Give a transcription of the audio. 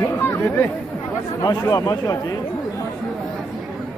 མ་ཞུ་བ་མ་ཞུ་བ་ཅིག།